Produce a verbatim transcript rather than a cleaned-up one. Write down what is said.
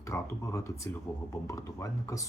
Втрату багатоцільового бомбардувальника.